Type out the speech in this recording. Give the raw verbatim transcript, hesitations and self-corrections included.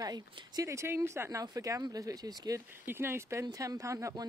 See, they changed that now for gamblers, which is good. You can only spend ten pounds at one.